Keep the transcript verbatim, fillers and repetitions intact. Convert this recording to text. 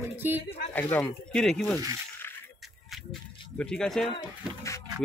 একদম। কি রে, কি বলছিস? তো ঠিক আছে।